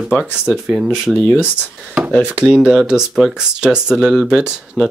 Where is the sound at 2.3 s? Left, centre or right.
Centre.